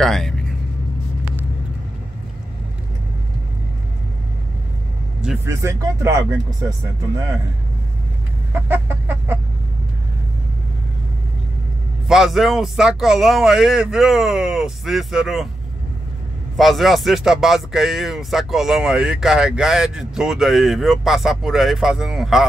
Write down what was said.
km. Difícil encontrar alguém com 60, né? Fazer um sacolão aí, viu, Cícero? Fazer uma cesta básica aí, um sacolão aí, carregar é de tudo aí, viu? Passar por aí fazendo um ralo.